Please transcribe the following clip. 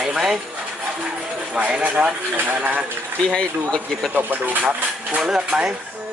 ไหม ไหวนะครับนะพี่ให้ดูกระจิบกระจกมาดูครับกลัวเลือดไหม?